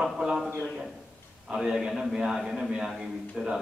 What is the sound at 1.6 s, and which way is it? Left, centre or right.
A man's voice, centre.